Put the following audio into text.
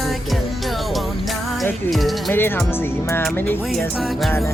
เดิมครับผมก็คือไม่ได้ทำสีมาไม่ได้เคลียร์สีมานะ